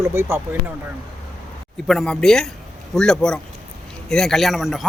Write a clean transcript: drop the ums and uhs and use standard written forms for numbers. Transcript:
உள்ள போய் பார்ப்போம் என்ன பண்ணுறாங்க. இப்போ நம்ம அப்படியே உள்ளே போகிறோம். இதான் கல்யாண மண்டபம்.